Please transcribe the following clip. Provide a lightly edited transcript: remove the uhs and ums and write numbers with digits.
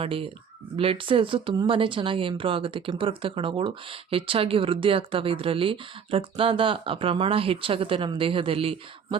ಮಾಡಿ. Blood cells ತುಂಬಾ ಚೆನ್ನಾಗಿ ಇಂಪ್ರೂವ್ ಆಗುತ್ತೆ. ಕೆಂಪು ರಕ್ತ ಕಣಗಳು ಹೆಚ್ಚಾಗಿ ವೃದ್ಧಿ ಆಗ್ತವೆ. ಇದರಲ್ಲಿ ರಕ್ತದ ಪ್ರಮಾಣ ಹೆಚ್ಚಾಗುತ್ತೆ ನಮ್ಮ ದೇಹದಲ್ಲಿ.